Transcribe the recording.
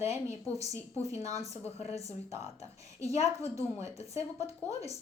По фінансових результатах. І як ви думаєте, це випадковість?